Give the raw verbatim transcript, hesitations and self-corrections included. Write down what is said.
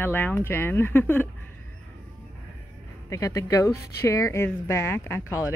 Lounging. They got the ghost chair is back. I call it.